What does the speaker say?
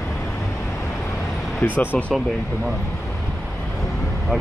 Aqui Estação São Bento, mano.